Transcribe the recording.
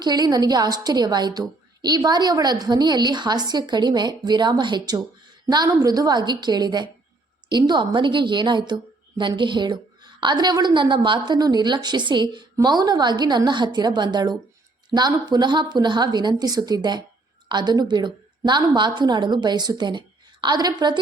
ಕೇಳಿ ನನಗೆ ಆಶ್ಚರ್ಯವಾಯಿತು. ಈ ಬಾರಿ ಅವಳ ಧ್ವನಿಯಲ್ಲಿ ಹಾಸ್ಯ ಕಡಿಮೆ, ವಿರಾಮ ಹೆಚ್ಚು. ನಾನು ಮೃದುವಾಗಿ ಕೇಳಿದೆ, ಇಂದು ಅಮ್ಮನಿಗೆ ಏನಾಯಿತು? ನನಗೆ ಹೇಳು. ಆದರೆ ಅವಳು ನನ್ನ ಮಾತನ್ನು ನಿರ್ಲಕ್ಷಿಸಿ ಮೌನವಾಗಿ ನನ್ನ ಹತ್ತಿರ ಬಂದಳು. ನಾನು ಪುನಃ ಪುನಃ ವಿನಂತಿಸುತ್ತಿದ್ದೆ, ಅದನ್ನು ಬಿಡು, ನಾನು ಮಾತನಾಡಲು ಬಯಸುತ್ತೇನೆ. ಆದರೆ ಪ್ರತಿ